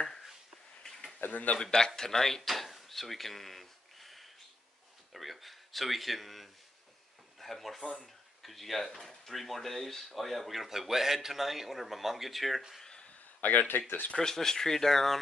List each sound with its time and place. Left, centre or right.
1.3 s speech: left
1.6 s speech: centre
12.8 s a sound: left
13.4 s speech: left
13.7 s speech: left
14.1 s speech: centre